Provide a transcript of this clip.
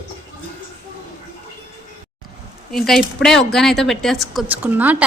ఇంకా ఇప్పుడే ఒగ్గనైతే పెట్టేసుకొచ్చుకున్నా.